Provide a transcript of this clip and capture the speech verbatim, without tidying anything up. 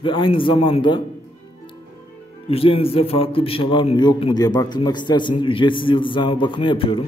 Ve aynı zamanda üzerinizde farklı bir şey var mı yok mu diye baktırmak isterseniz ücretsiz yıldızname bakımı yapıyorum.